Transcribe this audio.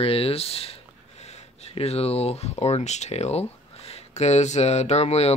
Is. Here's a little orange tail, because normally on